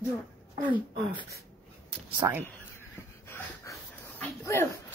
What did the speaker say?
Your arm off. Sorry. I will.